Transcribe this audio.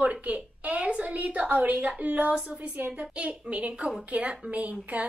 Porque él solito abriga lo suficiente. Y miren cómo queda, me encanta.